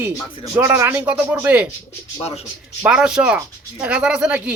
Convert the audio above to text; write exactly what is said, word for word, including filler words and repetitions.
জোড়া রানিং কত পড়বে? বারোশো। বারোশো। এক হাজার আছে নাকি?